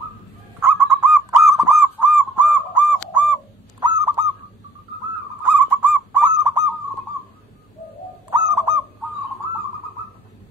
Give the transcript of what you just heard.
(no speech)